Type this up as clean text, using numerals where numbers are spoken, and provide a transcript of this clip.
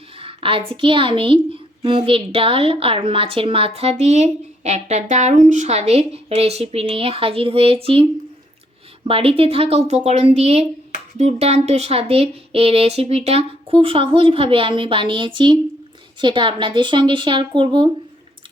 আজকে আমি মুগের ডাল আর মাছের মাথা দিয়ে একটা দারুণ স্বাদের রেসিপি নিয়ে হাজির হয়েছি। বাড়িতে থাকা উপকরণ দিয়ে দুর্দান্ত স্বাদের এই রেসিপিটা খুব সহজভাবে আমি বানিয়েছি, সেটা আপনাদের সঙ্গে শেয়ার করব।